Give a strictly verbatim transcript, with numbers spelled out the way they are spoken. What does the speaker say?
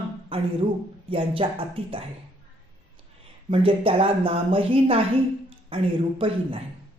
आणि रूप यांच्या अतीत आहे. म्हणजे त्याला नामही नाही आणि रूपही नाही.